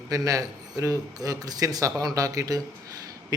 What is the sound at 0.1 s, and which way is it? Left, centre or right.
Speech, right.